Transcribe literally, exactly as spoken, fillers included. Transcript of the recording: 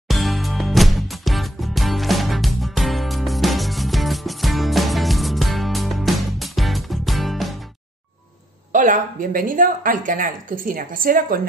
Hola, bienvenido al canal Cocina Casera con